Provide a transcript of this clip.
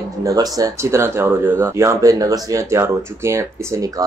Nuggets हैं अच्छी तरह तैयार हो जाएगा। यहाँ पे नगट्स जो है तैयार हो चुके हैं, इसे निकाल।